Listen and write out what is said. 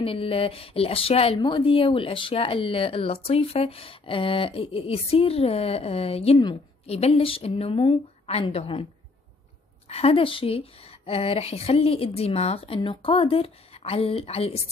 الأشياء المؤذية والأشياء اللطيفة، يصير ينمو، يبلش النمو عندهم. هذا الشيء رح يخلي الدماغ أنه قادر على.